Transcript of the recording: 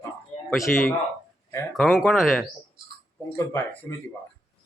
પછી ઘઉં કોના છે? પંકજભાઈ સમિતિવાળા.